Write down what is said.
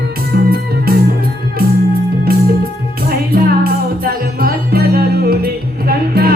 पहिला अवतार मत्स्य धरुनी.